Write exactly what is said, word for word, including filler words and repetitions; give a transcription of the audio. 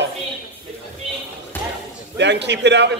Dan, keep it out in